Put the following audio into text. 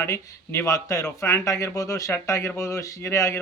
ಮಾಡಿ. ನೀವು ಹಾಕ್ತಾ ಇರೋ ಪ್ಯಾಂಟ್ ಆಗಿರ್ಬೋದು, ಶರ್ಟ್ ಆಗಿರ್ಬೋದು, ಸೀರೆ ಆಗಿರ್ಬೋದು.